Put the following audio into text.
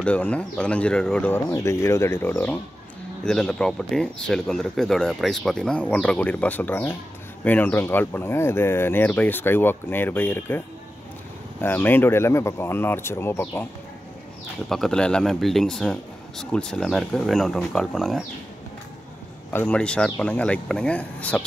Road ஒன்று 15 அடி road வரும், இது 20 அடி ரோடு வரும். இதில் இந்த ப்ராப்பர்ட்டி சேலுக்கு வந்திருக்கு. இதோட ப்ரைஸ் பார்த்தீங்கன்னா 1.5 கோடி ரூபாய் சொல்கிறாங்க. வேணுன்றவங்க கால் பண்ணுங்கள். இது nearby sky walk nearby இருக்குது. மெயின் ரோடு எல்லாமே பக்கம், அண்ணா ஆர்ச் ரொம்ப பக்கம். இது பக்கத்தில் எல்லாமே பில்டிங்ஸு, ஸ்கூல்ஸ் எல்லாமே இருக்குது. வேணுன்றவங்க கால் பண்ணுங்கள். அது முன்னாடி ஷேர் பண்ணுங்கள், லைக் பண்ணுங்கள், சப்ஸ்கிரைப்.